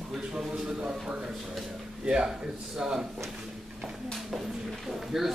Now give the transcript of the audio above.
Which one was the dog park? I'm sorry, I got Yeah, it's, here's.